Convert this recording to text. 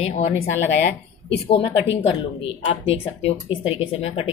और निशान लगाया है, इसको मैं कटिंग कर लूँगी। आप देख सकते हो किस तरीके से मैं कटिंग।